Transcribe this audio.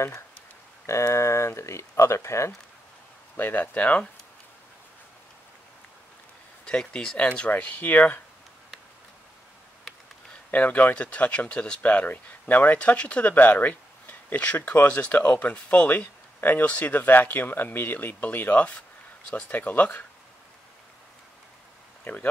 And the other pen. Lay that down. Take these ends right here, and I'm going to touch them to this battery. Now when I touch it to the battery, it should cause this to open fully, and you'll see the vacuum immediately bleed off. So let's take a look. Here we go.